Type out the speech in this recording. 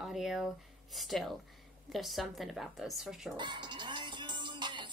Audio. Still, there's something about this for sure.